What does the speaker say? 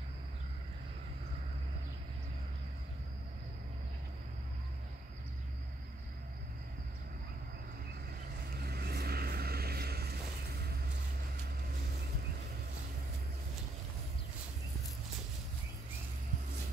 (no speech)